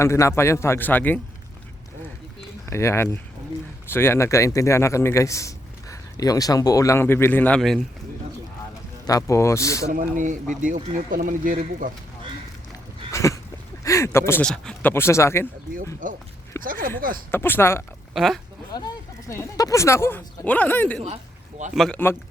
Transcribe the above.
Ang tinapay yun, saging. Ayan. So yan, nagkaintindihan na kami, guys. Yung isang buo lang ang bibili namin. Tapos, Hindi pa naman ni video off niyo pa naman ni Jerry bukas. Tapos na sa akin. Di off. Oh, saan ka na bukas? Tapos na, ha? Tapos na ako. Wala na, hindi. Mag,